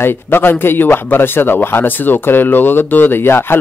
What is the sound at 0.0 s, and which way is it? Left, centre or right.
Speech, left.